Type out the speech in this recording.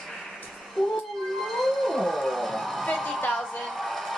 Oh no! 50,000.